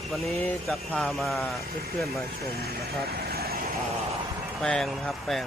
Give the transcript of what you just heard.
วันนี้จะพามาเพื่อนๆมาชมนะครับ แปลงนะครับแปลง